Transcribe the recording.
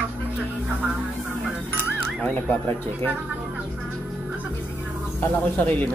Ay, nagpa-fried chicken. Kala ko yung sarili mo.